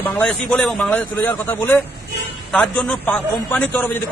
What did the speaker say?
বাংলাদেশি বলে এবং বাংলাদেশ চলে যাওয়ার কথা বলে, তার জন্য কোম্পানির তরফে যদি।